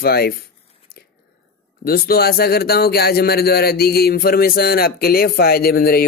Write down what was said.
5। दोस्तों, आशा करता हूँ कि आज हमारे द्वारा दी गई इंफॉर्मेशन आपके लिए फायदेमंद रही।